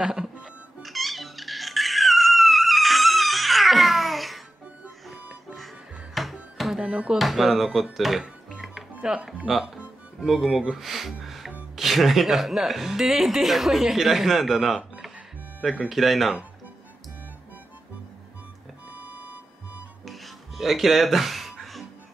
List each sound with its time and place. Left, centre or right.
0.0 s music: centre
0.8 s music: centre
6.2 s music: centre
6.8 s speech: centre
7.2 s speech: centre
9.1 s speech: right
10.2 s a woman's voice: centre
15.9 s a woman's voice: centre
18.9 s music: right
20.1 s music: centre